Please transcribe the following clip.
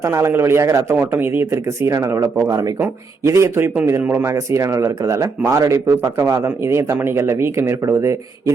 நாளங்கள் வழியாக ரத்த ஓட்டம் இதயத்திற்கு சீரான அளவில் போக ஆரம்பிக்கும். இதய துடிப்பும் இதன் மூலமாக சீரான அளவில் இருக்கிறதால மாரடைப்பு, பக்கவாதம், இதய தமனிகளில் வீக்கம் ஏற்படுவது,